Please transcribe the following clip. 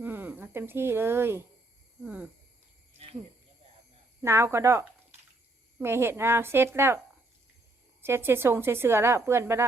เอาเต็มที่เลย หนาวกะดอก แม่เฮ็ดนะ เช็ดแล้ว เช็ดโส่งเช็ดเสื้อแล้ว เปื้อนไปแล้ว